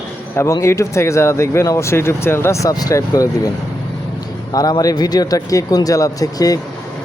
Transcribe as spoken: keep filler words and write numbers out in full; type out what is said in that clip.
এবং ইউটিউব থেকে যারা দেখবেন, অবশ্যই ইউটিউব চ্যানেলটা সাবস্ক্রাইব করে দিবেন। আর আমার এই ভিডিওটা কে কোন জেলা থেকে।